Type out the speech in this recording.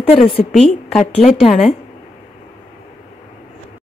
അടുത്ത റെസിപ്പി കട്ട്ലറ്റാണ്.